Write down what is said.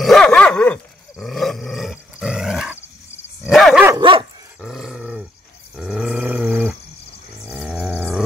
(no speech)